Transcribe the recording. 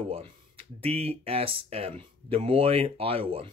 Iowa. DSM, Des Moines, Iowa.